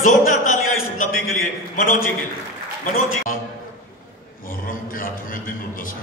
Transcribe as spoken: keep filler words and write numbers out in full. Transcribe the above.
जोरदार तालियां इस उपलब्धि के लिए मनोज जी के लिए। मनोज जी। मुहर्रम के आठवें दिन और दसवें।